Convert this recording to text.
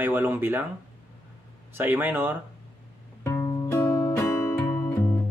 May walong bilang. Sa A minor.